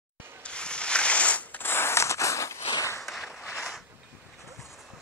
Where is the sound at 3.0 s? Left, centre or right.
Centre.